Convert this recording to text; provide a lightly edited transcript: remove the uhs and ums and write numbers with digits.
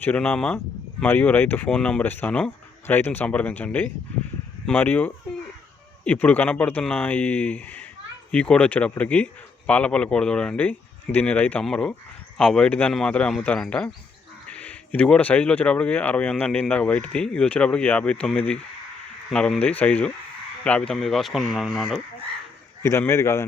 చిరునామా మరియు రైతు ఫోన్ నెంబర్ ఇస్తాను, రైతును సంప్రదించండి. మరియు ఇప్పుడు కనపడుతున్న ఈ కోడి వచ్చేటప్పటికి పాలపల్ల కోడి చూడండి. దీన్ని రైతు అమ్మరు, ఆ వైట్ దాన్ని మాత్రమే అమ్ముతారంట. ఇది కూడా సైజులో వచ్చేటప్పటికి 60 ఉందండి ఇందాక వైట్ది. ఇది వచ్చేటప్పటికి 59.5 ఉంది సైజు, 59 కాసుకొని అన్నాడు. ఇది అమ్మేది కాదండి.